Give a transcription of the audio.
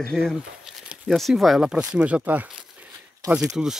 Terreno. E assim vai, lá para cima já está quase tudo.